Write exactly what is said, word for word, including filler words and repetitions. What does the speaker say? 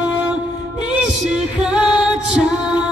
你是何者？